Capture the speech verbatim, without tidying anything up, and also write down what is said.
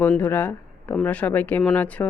বন্ধুরা, তোমরা সবাই কেমন আছো?